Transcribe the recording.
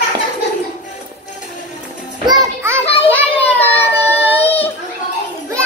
Hi, everybody! We